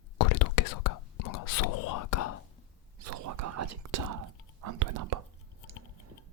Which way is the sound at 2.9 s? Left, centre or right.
Right.